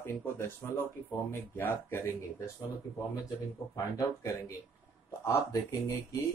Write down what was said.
इनको दशमलव की फॉर्म में ज्ञात करेंगे, दशमलव की फॉर्म में जब इनको फाइंड आउट करेंगे तो आप देखेंगे कि।